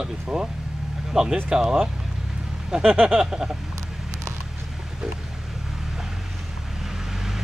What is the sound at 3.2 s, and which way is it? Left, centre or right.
Speech, centre.